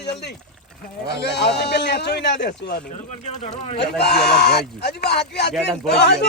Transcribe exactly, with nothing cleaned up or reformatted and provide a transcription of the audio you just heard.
જલ્દી. આવતી પેલ નેચોય ના દેસવાનું. હજુ બા હાચવી હાચવી.